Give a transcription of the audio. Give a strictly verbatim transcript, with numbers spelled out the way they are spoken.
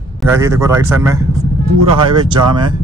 Guys ये देखो right side में पूरा हाईवे जाम है।